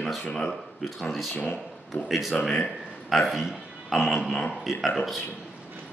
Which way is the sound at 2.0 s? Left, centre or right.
Centre.